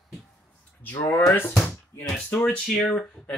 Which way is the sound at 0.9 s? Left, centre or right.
Left.